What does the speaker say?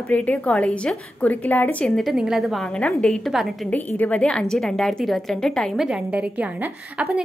Cooperative college കുറുക്കിലാട് ചെന്നിട്ട് നിങ്ങളത് വാങ്ങണം. ഡേറ്റ് പറഞ്ഞിട്ടുണ്ട് 20/5/2022, ടൈം 2:30-ക്കാണ്. അപ്പോൾ.